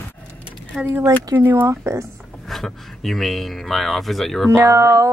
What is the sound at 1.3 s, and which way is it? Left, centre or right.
Speech, right.